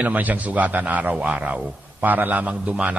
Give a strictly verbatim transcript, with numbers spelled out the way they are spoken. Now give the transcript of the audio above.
Naman siyang sugatan araw-araw para lamang dumana.